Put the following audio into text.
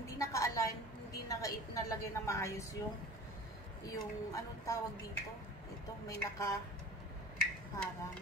Hindi naka-align, hindi nalagay na maayos yung anong tawag dito? Ito, may nakaharang.